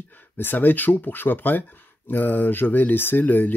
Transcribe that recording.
Mais ça va être chaud pour que je sois prêt. Je vais laisser les